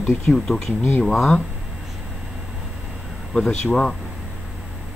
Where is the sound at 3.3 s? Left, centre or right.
Centre.